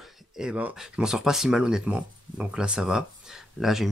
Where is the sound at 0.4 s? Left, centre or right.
Centre.